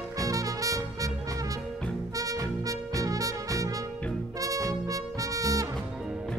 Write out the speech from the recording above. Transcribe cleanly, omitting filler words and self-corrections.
(no speech)